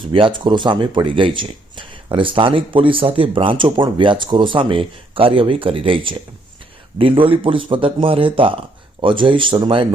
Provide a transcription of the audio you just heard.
વ્યાજખોરો સામે પડી ગઈ છે અને સ્થાનિક પોલીસ સાથે બ્રાન્ચો પણ વ્યાજખોરો સામે કાર્યવાહી કરી રહી છે. ડિંડોલી પોલીસ મથકમાં રહેતા અજય શર્માએ.